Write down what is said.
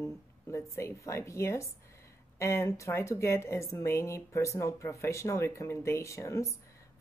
Let's say 5 years, and try to get as many personal professional recommendations.